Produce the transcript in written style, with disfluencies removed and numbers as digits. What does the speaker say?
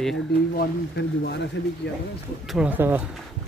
फिर दोबारा से भी किया था ना इसको थोड़ा सा।